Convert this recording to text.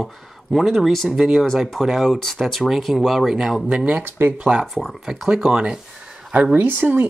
One of the recent videos I put out that's ranking well right now, the next big platform. If I click on it, I recently